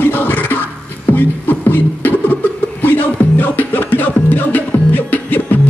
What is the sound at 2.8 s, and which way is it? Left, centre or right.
Music, left.